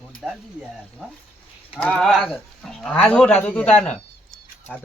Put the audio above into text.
જોરદાર જી યાર તો, હા. હા, આજ હોઠ હતું તું તાને.